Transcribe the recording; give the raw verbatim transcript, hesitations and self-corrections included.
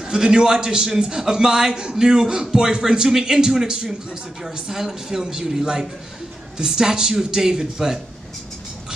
For the new auditions of my new boyfriend, zooming into an extreme close-up, you're a silent film beauty like the Statue of David, but